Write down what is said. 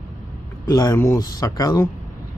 La hemos sacado.